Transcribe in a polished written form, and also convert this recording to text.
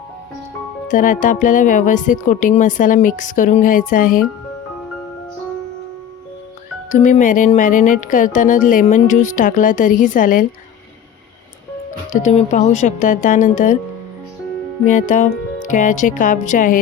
तर आता आपल्याला व्यवस्थित कोटिंग मसाला मिक्स करून घ्यायचा आहे. तुम्ही मॅरिनेट करताना लेमन ज्यूस टाकला तरीही चालेल. तर तुम्ही पाहू शकता, त्यानंतर मी आता केळ्याचे काप जे आहेत.